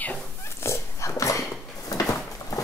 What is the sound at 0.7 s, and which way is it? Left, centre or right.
Dog, left.